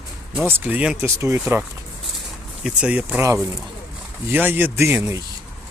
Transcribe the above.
У нас клієнт тестує трактор. І це є правильно. Я єдиний.